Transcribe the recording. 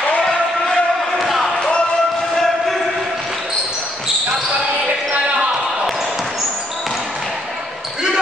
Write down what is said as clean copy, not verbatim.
Jatka liikettä ja.